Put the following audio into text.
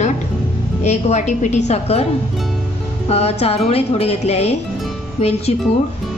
1 वाटी पिठी साखर, चारोळे थोडे घेतले आहे, वेलची पूड.